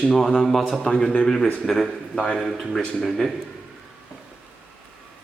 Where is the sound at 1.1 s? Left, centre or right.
Centre.